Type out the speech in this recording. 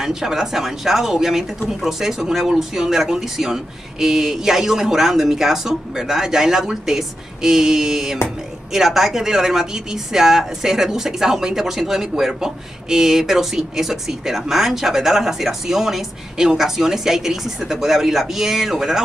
Mancha, ¿verdad? Se ha manchado. Obviamente esto es un proceso, es una evolución de la condición y ha ido mejorando en mi caso, ¿verdad? Ya en la adultez, el ataque de la dermatitis se reduce quizás a un 20% de mi cuerpo, pero sí, eso existe, las manchas, ¿verdad? Las laceraciones, en ocasiones si hay crisis se te puede abrir la piel, o, ¿verdad?